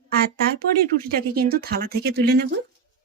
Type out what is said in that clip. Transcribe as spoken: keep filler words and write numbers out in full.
আর তারপরে রুটিটাকে কিন্তু থালা থেকে তুলে নেব।